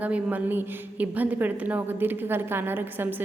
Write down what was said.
మిమ్మల్ని ఇబ్బంది పెడుతున్న ఒక దీర్ఘకాలిక అనారోగ్య సమస్య.